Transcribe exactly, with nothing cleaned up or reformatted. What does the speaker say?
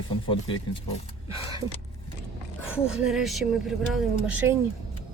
Фотку, як він спав. Фух, нарешті ми прибрали в машині.